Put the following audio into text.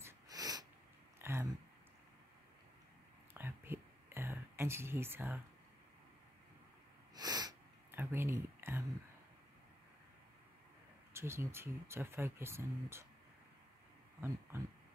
Entities are really choosing to focus and on.